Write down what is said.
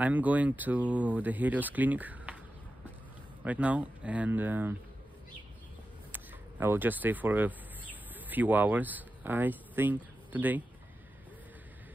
I'm going to the Helios clinic right now, and I will just stay for a few hours, I think, today.